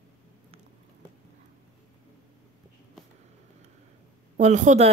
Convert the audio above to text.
والخضر.